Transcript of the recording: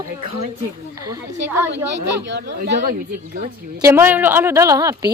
Ces muab lub ob lub dawb los piv.